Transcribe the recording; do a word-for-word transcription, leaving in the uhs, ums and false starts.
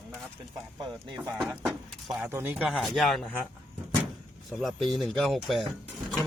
นะครับ เป็นฝาเปิดนี่ฝา ฝาตัวนี้ก็หายากนะฮะ สำหรับปี หนึ่งเก้าหกแปด